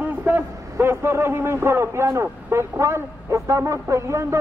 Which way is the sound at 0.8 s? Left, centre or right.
Right.